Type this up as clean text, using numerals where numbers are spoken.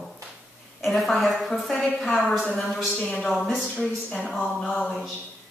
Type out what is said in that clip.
And if I have prophetic powers and understand all mysteries and all knowledge,